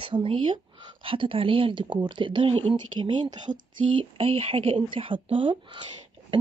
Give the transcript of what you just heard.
صينية حطت عليها الديكور، تقدري انت كمان تحطي اي حاجة انت حطاها.